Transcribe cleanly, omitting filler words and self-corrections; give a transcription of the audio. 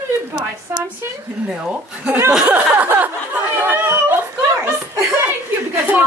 You buy something? No. Of course. Thank you, because you